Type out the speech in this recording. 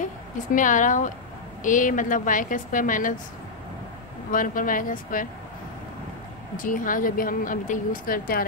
जिसमें आ रहा हो ए मतलब वाई का square minus 1 upon Y का स्क्वायर। जी हाँ, जो भी हम अभी तक यूज़ करते आ रहे।